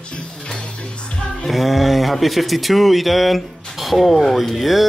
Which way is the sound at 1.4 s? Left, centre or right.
Centre.